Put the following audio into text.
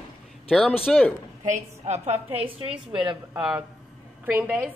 Tiramisu. Puff pastries with a cream base.